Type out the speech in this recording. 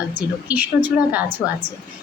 লাগছিল। কৃষ্ণচূড়া গাছও আছে।